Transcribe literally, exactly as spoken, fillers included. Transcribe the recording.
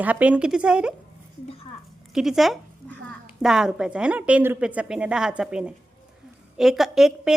हा पेन कितीचा आहे रे? कितीचा आहे? दहा रुपयाचा आहे ना? टेन रुपयाचा पेन आहे, दहाचा पेन आहे. एक एक पेन.